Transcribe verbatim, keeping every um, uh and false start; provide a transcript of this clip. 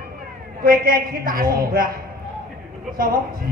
Kowe iki tak sembah. Sapa?